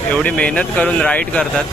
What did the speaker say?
एवढी मेहनत करून राईड करतात.